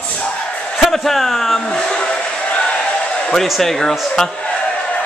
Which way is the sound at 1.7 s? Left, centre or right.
Left.